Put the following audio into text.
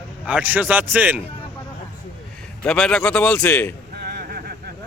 800 চাচ্ছেন। ব্যাপারটা কত বলছে?